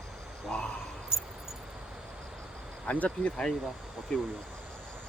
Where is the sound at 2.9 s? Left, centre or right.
Left.